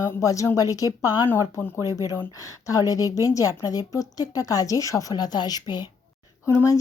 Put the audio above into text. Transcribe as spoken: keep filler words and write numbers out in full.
বজরংবলীকে পান অর্পণ করে বেরোন, তাহলে দেখবেন যে আপনাদের প্রত্যেকটা কাজে সফলতা আসবে। হনুমান।